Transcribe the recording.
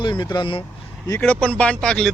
मित्रांनो, इकडं पण बाण टाकले.